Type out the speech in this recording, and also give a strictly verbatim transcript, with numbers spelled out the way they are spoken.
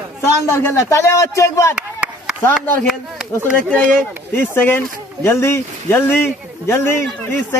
शानदार खेल रहा है, तालियां बच्चों एक बार, शानदार खेल दोस्तों देखते रहिए। तीस सेकेंड, जल्दी जल्दी जल्दी, तीस।